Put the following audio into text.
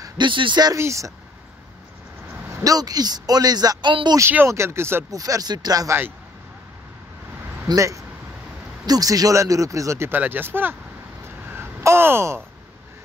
De ce service. Donc, on les a embauchés en quelque sorte pour faire ce travail. Mais, donc ces gens-là ne représentaient pas la diaspora. Or,